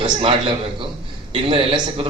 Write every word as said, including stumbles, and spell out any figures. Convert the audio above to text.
ಮಾಡಲೇಬೇಕು. ಇನ್ಮೇಲೆ ಎಲ್ಲೇ ಸಿಕ್ಕಿದ್ರು.